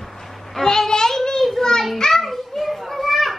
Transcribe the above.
And they need one.